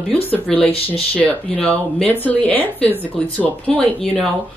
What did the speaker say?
Abusive relationship, you know, mentally and physically to a point, you know.